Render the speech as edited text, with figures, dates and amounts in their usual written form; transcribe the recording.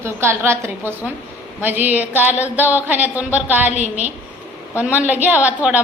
काल रात्रीपासून, म्हणजे कालच दवाखान्यातून बरं का आली मी, पण म्हणलं घ्यावा थोडा.